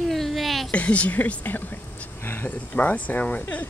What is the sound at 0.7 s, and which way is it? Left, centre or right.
Speech, left.